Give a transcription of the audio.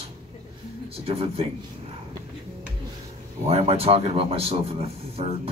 It's a different thing. Why am I talking about myself in the third